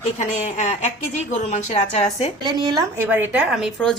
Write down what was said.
এখানে 1 কেজি গরুর মাংসের আচার আছে, নিয়ে এলাম। এবার এটা আমি ফ্রোজেন।